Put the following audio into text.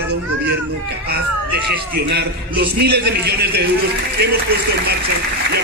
Un gobierno capaz de gestionar los miles de millones de euros que hemos puesto en marcha.